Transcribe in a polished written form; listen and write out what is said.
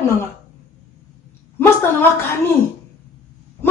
Nanga master nanga kami.